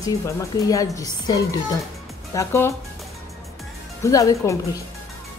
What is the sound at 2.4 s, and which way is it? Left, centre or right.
Speech, centre.